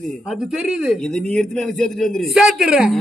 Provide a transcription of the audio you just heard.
அது தெரியுது. இது நீ எடுத்து அங்க சேர்த்துட்டு வந்துரு. சேர்த்துறேன்.